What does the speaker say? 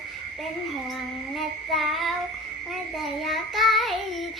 เป็นห่วงนะเจ้า ไม่ได้อยากใกล้